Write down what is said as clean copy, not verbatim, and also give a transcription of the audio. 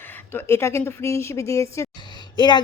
তো এটা কিন্তু ফ্রি হিসেবে দিয়েছে। এর আগে।